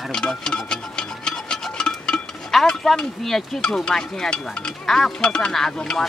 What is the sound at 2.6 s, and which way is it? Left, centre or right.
Speech, centre.